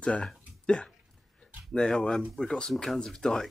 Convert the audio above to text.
Yeah, now we've got some cans of Diet